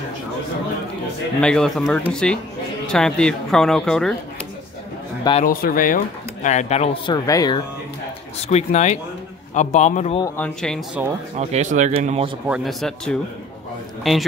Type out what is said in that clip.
Megalith Emergency, Time Thief Chronocoder, Battle Surveyor, Squeak Knight, Abominable Unchained Soul. Okay, so they're getting more support in this set too. Ancient